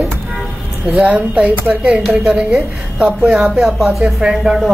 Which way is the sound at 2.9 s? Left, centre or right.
Right.